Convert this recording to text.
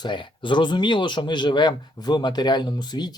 Зрозуміло, що ми живемо в матеріальному світі.